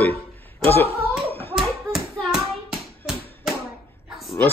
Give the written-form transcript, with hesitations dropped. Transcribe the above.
Russell. Right beside his butt.